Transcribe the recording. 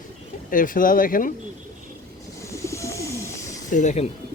এই সোজা দেখেন, এই দেখেন।